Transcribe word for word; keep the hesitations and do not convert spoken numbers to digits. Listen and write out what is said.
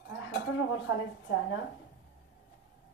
راح نفرغوا الخليط تاعنا.